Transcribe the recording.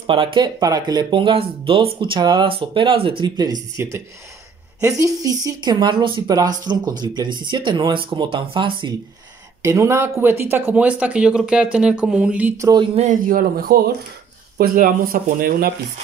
¿Para qué? Para que le pongas 2 cucharadas soperas de triple 17. Es difícil quemar los Hippeastrum con triple 17, no es como tan fácil. En una cubetita como esta, que yo creo que va a tener como 1,5 litros a lo mejor, pues le vamos a poner una